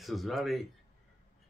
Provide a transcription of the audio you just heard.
Su zvali.